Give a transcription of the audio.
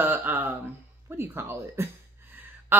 What do you call it?